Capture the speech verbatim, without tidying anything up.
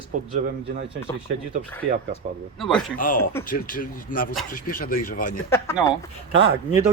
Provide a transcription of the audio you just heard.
Pod drzewem, gdzie najczęściej siedzi, to wszystkie jabłka spadły. No właśnie. O, czyli, czyli nawóz przyspiesza dojrzewanie. No. Tak, nie.